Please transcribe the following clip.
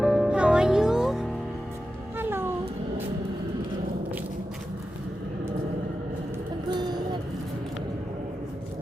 How are you? Hello. เพื่อนๆ